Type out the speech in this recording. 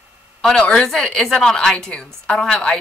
Oh no, or is it on iTunes? I don't have